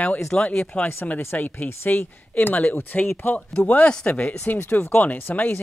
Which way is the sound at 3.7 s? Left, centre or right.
Left.